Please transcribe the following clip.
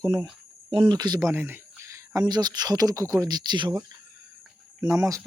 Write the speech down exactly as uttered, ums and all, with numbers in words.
কোনো অন্য কিছু বানাই নাই। আমি জাস্ট সতর্ক করে দিচ্ছি সবার নামাজ।